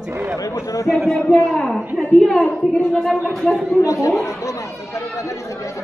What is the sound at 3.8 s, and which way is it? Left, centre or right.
Chatter, left.